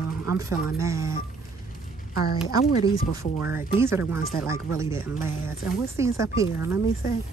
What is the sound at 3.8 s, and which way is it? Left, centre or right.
A woman's voice, centre.